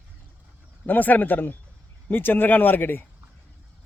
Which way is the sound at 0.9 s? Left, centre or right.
Left.